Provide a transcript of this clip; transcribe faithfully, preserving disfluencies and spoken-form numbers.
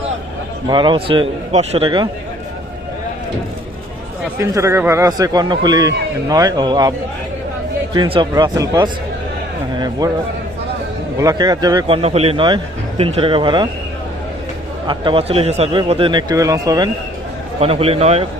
ভাড়া হচ্ছে পাঁচশো টাকা। আর তিনশো টাকা ভাড়া আছে কর্ণফুলী নয় ও up Prince of Russell pass. ভোলা খেয়াঘাট যাবে কর্ণফুলী নয়, তিনশো টাকা ভাড়া। আটটা পাঁচচল্লিশে ছাড়বে। প্রতিদিন একটি করে লঞ্চ পাবেন কর্ণফুলী নয়।